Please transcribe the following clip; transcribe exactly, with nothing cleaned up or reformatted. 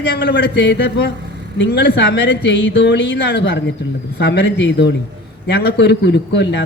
ഞങ്ങളിവിടെ ചെയ്തപ്പോൾ നിങ്ങൾ സമരം ചെയ്തോളി എന്നാണ് പറഞ്ഞിട്ടുള്ളത്. സമരം ചെയ്തോളി, ഞങ്ങൾക്കൊരു കുലുക്കമില്ല.